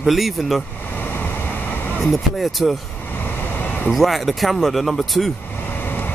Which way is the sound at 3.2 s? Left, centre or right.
Left.